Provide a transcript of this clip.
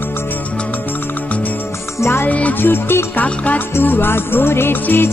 লাল ঝুটি কাকাতুয়া ধরেছে।